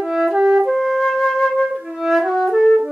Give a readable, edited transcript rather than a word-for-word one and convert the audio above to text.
(no speech)